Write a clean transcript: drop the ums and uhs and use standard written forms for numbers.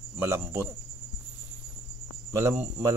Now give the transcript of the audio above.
Malambot.